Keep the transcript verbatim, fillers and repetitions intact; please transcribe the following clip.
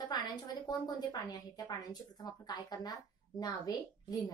तर प्राण्यांच्या मध्ये कोणकोणते प्राणी आहेत, त्या प्राण्यांची प्रथम आपण काय करणार, नावे लिहिणार.